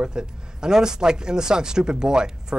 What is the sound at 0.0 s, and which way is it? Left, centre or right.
Speech, centre.